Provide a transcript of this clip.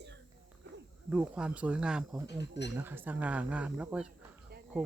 ดูความสวยงามขององค์ปู่นะคะ สง่างามแล้วก็ คง